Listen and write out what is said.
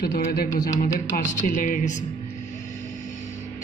ধরে দেখবো যে আমাদের পার্টসটি লেগে গেছে।